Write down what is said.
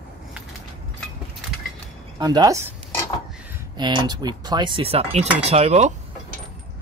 Undoes, and we place this up into the tow ball.